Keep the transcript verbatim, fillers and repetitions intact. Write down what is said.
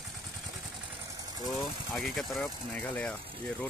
तो आगे की तरफ मेघालय, ये रोड।